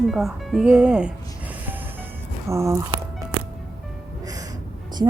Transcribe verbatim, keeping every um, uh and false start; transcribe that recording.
봐. 이게 어, 지난.